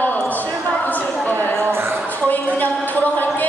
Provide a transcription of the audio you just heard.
실망하실 거예요. 저희 그냥 돌아갈게요.